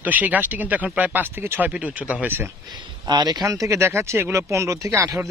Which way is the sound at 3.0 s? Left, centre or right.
Right.